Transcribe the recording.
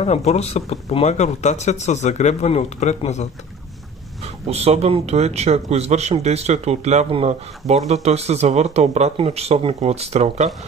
На борда се подпомага ротацията с загребване отпред-назад. Особеното е, че ако извършим действието отляво на борда, той се завърта обратно на часовниковата стрелка.